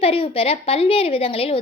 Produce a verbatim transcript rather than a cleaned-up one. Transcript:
படிப்பறிவு பெற பல்வேறு விதங்களில்.